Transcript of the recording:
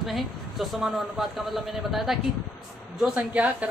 में है। तो समानुपात का मतलब मैंने बताया था कि जो संख्या।